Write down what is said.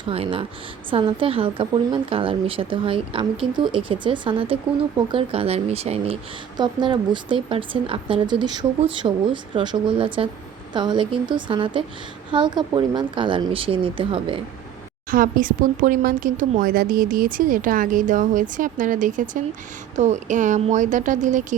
হয় না, ছানাতে হালকা পরিমাণ কালার মেশাতে হয়। আমি কিন্তু এক্ষেত্রে ছানাতে কোনো প্রকার কালার মিশাইনি। তো আপনারা বুঝতেই পারছেন, আপনারা যদি সবুজ সবুজ রসগোল্লা চান তাহলে কিন্তু ছানাতে হালকা পরিমাণ কালার মিশিয়ে নিতে হবে। হাফ স্পুন পরিমাণ কিন্তু ময়দা দিয়ে দিয়েছি, যেটা আগেই দেওয়া হয়েছে, আপনারা দেখেছেন। তো ময়দাটা দিলে কি